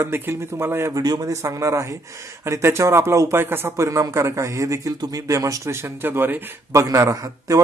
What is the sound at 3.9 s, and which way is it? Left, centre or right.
A man's voice, right.